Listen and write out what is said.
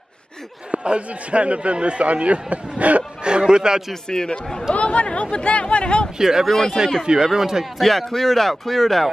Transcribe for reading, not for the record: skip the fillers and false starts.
I was just trying to pin this on you without you seeing it. Oh, I want to help with that. I want to help. Here, everyone take a few. Everyone take. Yeah, clear it out. Clear it out.